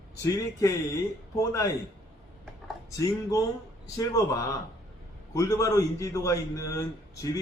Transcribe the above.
GBK 49 진공 실버바, 골드바로 인지도가 있는.